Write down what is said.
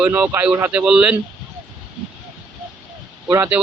ওই নৌকায় উঠাতে বললেন।